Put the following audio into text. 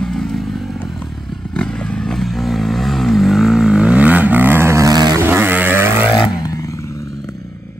(no speech)